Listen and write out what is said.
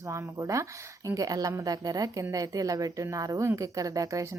స్వామి కూడా ఇంకా ఎల్లమ్మ దగ్గర కింద అయితే ఇలా పెట్టున్నారు. ఇంక ఇక్కడ డెకరేషన్.